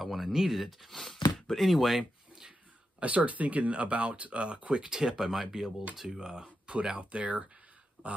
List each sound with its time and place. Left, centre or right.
0.0 s speech: centre
0.8 s speech: centre
3.0 s speech: right
4.8 s speech: centre
6.0 s speech: right